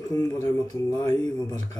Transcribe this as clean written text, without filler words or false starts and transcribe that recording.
Warahmatullahi wabarakatuh.